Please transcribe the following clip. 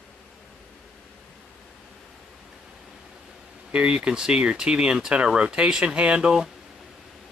Here you can see your TV antenna rotation handle.